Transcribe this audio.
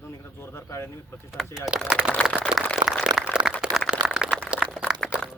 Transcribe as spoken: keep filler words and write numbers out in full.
एकदा जोरदार टाळ्यांनी प्रतिष्ठानचे या ठिकाणी.